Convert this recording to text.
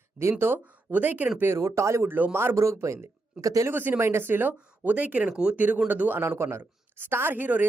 దీంతో ఉదయ్ కిరణ్ పేరు టాలీవుడ్లో మారుమ్రోగిపోయింది. ఇంకా తెలుగు సినిమా ఇండస్ట్రీలో ఉదయ్ కిరణ్కు తిరుగుండదు అని అనుకున్నారు. Star hero.